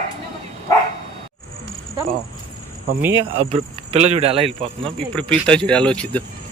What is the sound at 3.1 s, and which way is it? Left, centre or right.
Speech, right.